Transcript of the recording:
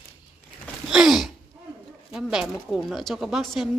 Em bẻ một củ nữa cho các bác xem.